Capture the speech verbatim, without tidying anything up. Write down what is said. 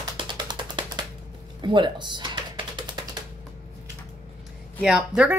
What else? Yeah, they're gonna